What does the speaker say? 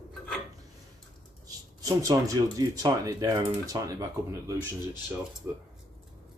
Sometimes you tighten it down and then tighten it back up and it loosens itself, but.